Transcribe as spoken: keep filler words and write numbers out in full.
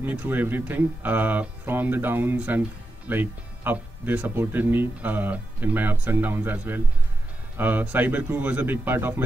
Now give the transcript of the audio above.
Me through everything, uh, from the downs and like up. They supported me uh, in my ups and downs as well. Uh, Cyber Crew was a big part of my